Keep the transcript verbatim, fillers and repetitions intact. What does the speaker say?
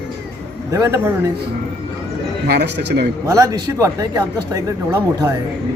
देवेंद्र फडणवीस. महाराष्ट्राचे नवीन. मला निश्चित वाटतंय की आमचा स्ट्राईक रेट एवढा मोठा आहे.